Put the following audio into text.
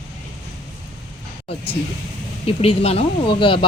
వచ్చింది. ఇప్పుడు ఇది మనం ఒక